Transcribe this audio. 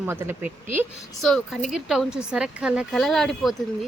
మొదలుపెట్టి. So Kanigiri town చూసారా, కలకలలాడిపోతుంది.